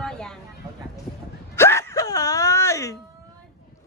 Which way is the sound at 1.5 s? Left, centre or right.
Centre.